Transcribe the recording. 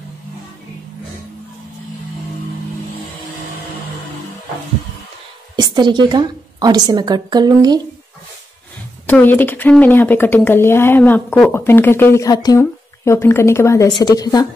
इस तरीके का, और इसे मैं कट कर लूँगी। तो ये देखिए फ्रेंड, मैंने यहाँ पे कटिंग कर लिया है। मैं आपको ओपन करके दिखाती हूँ। ये ओपन करने के बाद ऐसे दिखेगा।